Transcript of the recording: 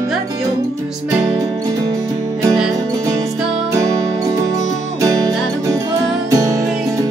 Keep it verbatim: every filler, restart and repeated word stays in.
Got yours, man, and now he's gone. I don't worry.